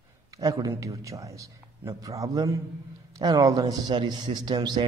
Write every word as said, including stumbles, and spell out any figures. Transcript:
according to your choice, no problem. And all the necessary system settings.